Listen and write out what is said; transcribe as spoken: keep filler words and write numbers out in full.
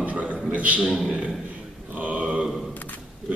Contract. Next thing, uh,